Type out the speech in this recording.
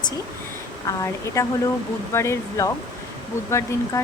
আর এটা হলো বুধবারের ভ্লগ, বুধবার দিনকার।